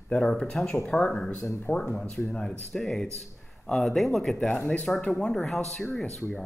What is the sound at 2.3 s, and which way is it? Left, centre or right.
A man's voice, centre.